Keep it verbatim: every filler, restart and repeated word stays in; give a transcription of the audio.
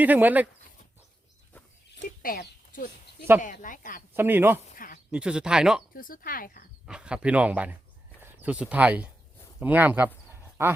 มีทั้งหมดเลย สิบแปดชุดสิบแปดรายการ ซ้ำนี่เนาะ ค่ะ นี่ชุดสุดท้ายเนาะ ชุดสุดท้ายค่ะ อ่ะครับพี่น้องบ้านชุดสุดท้ายงามๆครับอ่ะ